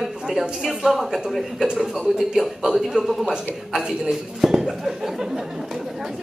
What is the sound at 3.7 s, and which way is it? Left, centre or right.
A man's voice, right.